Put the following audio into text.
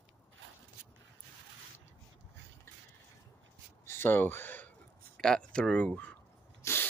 So, got through.